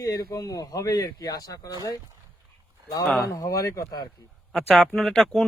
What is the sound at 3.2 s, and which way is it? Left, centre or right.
Speech, left.